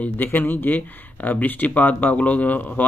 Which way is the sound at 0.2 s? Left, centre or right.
Left.